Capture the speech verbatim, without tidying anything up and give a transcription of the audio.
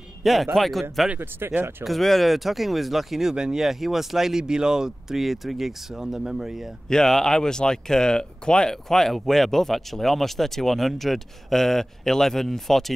Yeah, quite good, yeah. very good sticks actually. yeah, Because we were uh, talking with Lucky Noob, and yeah, he was slightly below three three gigs on the memory. Yeah. Yeah, I was like uh, quite quite a way above actually, almost thirty-one hundred, uh, eleven forty.